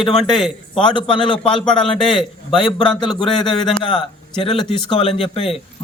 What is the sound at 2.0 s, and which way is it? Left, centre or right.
Speech, centre.